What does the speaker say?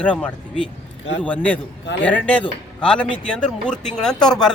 ಮಾಡ್ತೀವಿ. ಇದು ಒಂದನೇದು. ಎರಡನೇದು, ಕಾಲಮಿತಿ ಅಂದ್ರೆ 3 ತಿಂಗಳಂತ ಅವ್ರು.